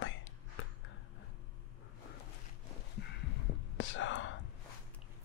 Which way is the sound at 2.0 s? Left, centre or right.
Left.